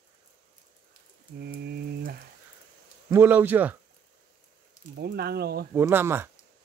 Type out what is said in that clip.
Mua lâu chưa? 4 năm rồi. 4 năm à?